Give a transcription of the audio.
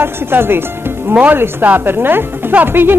τα δις. Μόλις τα έπαιρνε, θα πήγαινε.